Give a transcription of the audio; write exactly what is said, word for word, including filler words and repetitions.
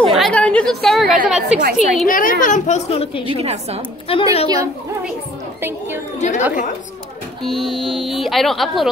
I got a new subscriber, guys. I'm at sixteen. And I put on post notifications. You can have some. I'm Thank you. Thanks. Thank you. Do you have okay. E I don't upload.